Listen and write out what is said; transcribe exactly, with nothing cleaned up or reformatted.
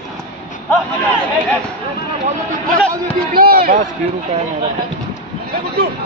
शाबाश, क्यों रुका है मेरा?